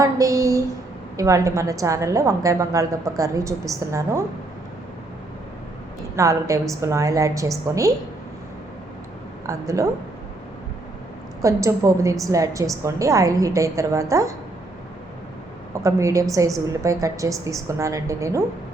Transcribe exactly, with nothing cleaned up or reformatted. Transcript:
అండి, ఇవాళ మన ఛానల్లో వంకాయ బంగాళదుంప కర్రీ చూపిస్తున్నాను. నాలుగు table spoon oil add చేసుకొని అందులో కొంచెం పోపు దినుసులు యాడ్ చేసుకోండి. ఆయిల్ హీట్ అయిన తర్వాత ఒక మీడియం సైజు ఉల్లిపాయ కట్ చేసి తీసుకున్నానండి నేను.